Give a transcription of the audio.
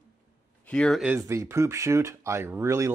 Here is the poop chute. I really